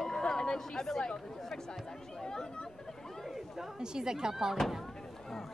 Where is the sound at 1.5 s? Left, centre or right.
Left.